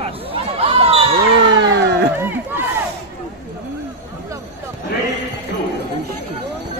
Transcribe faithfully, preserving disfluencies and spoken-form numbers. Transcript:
Three, two.